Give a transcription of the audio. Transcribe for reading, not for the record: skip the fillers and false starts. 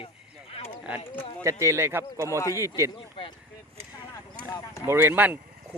ชัดเจนเลยครับกมที่ 27 บริเวณบ้าน